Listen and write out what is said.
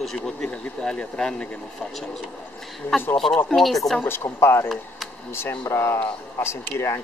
Si può dire all'Italia tranne che non faccia la sua parte. Ministro, la parola quote comunque scompare, mi sembra a sentire anche.